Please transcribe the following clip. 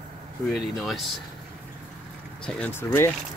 Really nice. Take down to the rear.